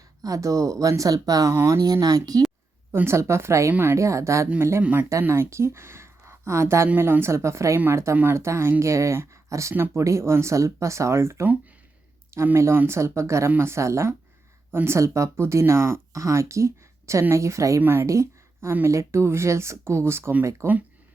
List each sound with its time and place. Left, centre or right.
0.2 s speech: right
1.5 s speech: right
1.8 s speech: right
2.9 s speech: right
3.7 s speech: right
3.9 s speech: right
4.8 s speech: right
5.2 s speech: right
6.8 s speech: right
9.7 s speech: right
10.0 s speech: right
12.5 s speech: right
17.7 s speech: right
18.0 s speech: right